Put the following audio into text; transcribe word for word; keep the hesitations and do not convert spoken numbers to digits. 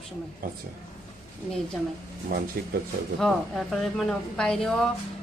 সময়। আচ্ছা। মেয়ের জামাই। মানসিক টর্চার। হ, তারপরে মানে বাইরেও।